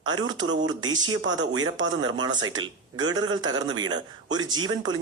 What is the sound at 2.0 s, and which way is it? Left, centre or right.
Speech, centre.